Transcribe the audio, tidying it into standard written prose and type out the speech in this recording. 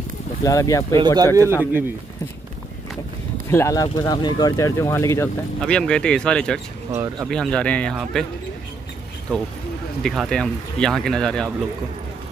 तो फिलहाल अभी आपको एक और चर्च है सामने, फिलहाल आपको सामने एक और चर्च है, वहाँ लेके चलते हैं। अभी हम गए थे इस वाले चर्च और अभी हम जा रहे हैं यहाँ पे, तो दिखाते हैं हम यहाँ के नज़ारे आप लोग को।